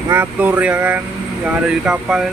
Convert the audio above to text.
Ngatur ya kan, yang ada di kapal.